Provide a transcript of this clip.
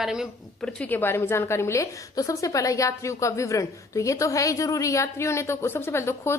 बारे में, पृथ्वी के बारे में जानकारी मिले। तो सबसे पहला यात्रियों का विवरण, तो ये तो है ही जरूरी। यात्रियों ने तो सबसे पहले तो खोज।